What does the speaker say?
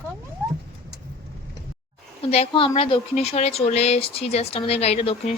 তো দেখো আমরা দক্ষিণেশ্বরে চলে এসেছি, জাস্ট আমাদের গাড়িটা দক্ষিণেশ্বর।